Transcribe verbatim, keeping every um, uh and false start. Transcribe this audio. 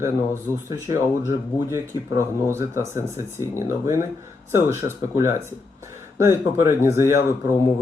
Денного зустрічі, а отже, будь-які прогнози та сенсаційні новини – це лише спекуляції. Навіть попередні заяви про умови.